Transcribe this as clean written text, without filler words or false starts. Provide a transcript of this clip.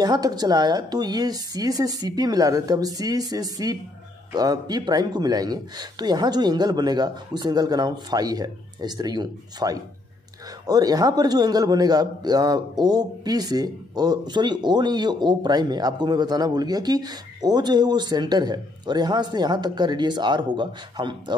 यहाँ तक चला आया तो ये सी से CP मिला रहे थे, अब सी से C P prime को मिलाएंगे तो यहाँ जो एंगल बनेगा उस एंगल का नाम फाई है, इस तरह यूँ फाई। और यहाँ पर जो एंगल बनेगा OP से, सॉरी ओ नहीं, ये ओ प्राइम है, आपको मैं बताना भूल गया कि ओ जो है वो सेंटर है और यहाँ से यहाँ तक का रेडियस are होगा। हम।